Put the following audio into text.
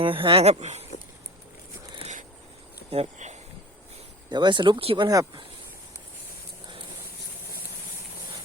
ห่างครับ ครับ เดี๋ยวไปสรุปคลิปกันครับ